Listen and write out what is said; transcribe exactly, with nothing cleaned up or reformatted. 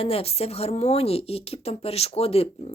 Мене все в гармонії, і які б там перешкоди.